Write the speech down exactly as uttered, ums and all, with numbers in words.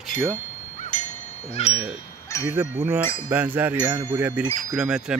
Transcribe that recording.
Geçiyor. Ee, bir de buna benzer, yani buraya bir iki kilometre.